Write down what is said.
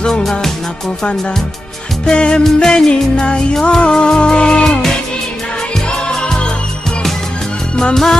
Zonga nakofanda pembeni na yo, mama.